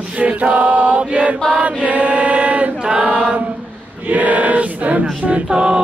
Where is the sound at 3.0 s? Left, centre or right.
Right.